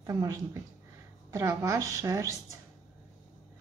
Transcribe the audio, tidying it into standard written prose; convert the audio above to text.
Это может быть трава, шерсть.